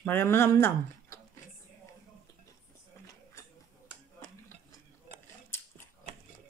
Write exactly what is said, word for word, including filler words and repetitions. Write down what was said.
Malamnam.